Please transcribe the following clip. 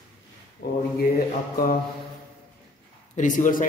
और ये आपका रिसीवर साइड।